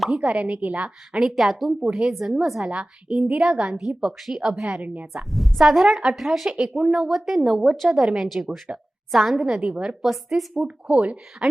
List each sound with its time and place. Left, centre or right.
0.2 s a woman's voice: right
1.2 s speech: centre
3.3 s a woman's voice: centre
9.6 s a woman's voice: centre
10.9 s a woman's voice: right